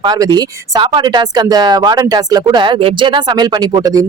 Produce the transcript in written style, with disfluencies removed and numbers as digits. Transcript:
பார்வதி. சாப்பாடு டாஸ்க், அந்த வார்டன் டாஸ்க்ல கூட எப்ஜே தான் சமையல் பண்ணி போட்டது.